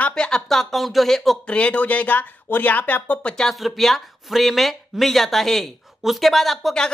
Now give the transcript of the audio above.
पे आपका अकाउंट जो है वो क्रिएट हो जाएगा और यहाँ पे आपको 50 रुपया फ्री में मिल जाता है। उसके बाद आपको क्या